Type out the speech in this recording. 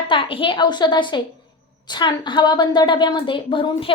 आता हे औषध असे छान हवाबंद डब्यामध्ये भरून ठेवा.